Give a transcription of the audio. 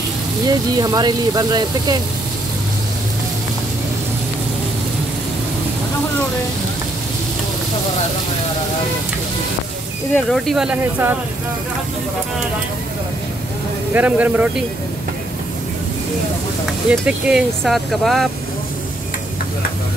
ये जी हमारे लिए बन रहे हैं तिक्के। इधर रोटी वाला है साथ, गरम गरम रोटी। ये तिक्के साथ कबाब।